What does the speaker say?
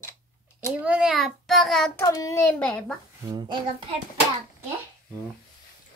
이번에 아빠가 톱니 해봐. 응. 내가 페페 할게. 응.